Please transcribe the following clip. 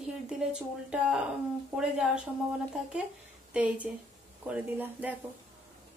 Hit দিলে চুলটা পড়ে যাওয়ার সম্ভাবনা থাকে, তো এই যে করে দিলাম, দেখো।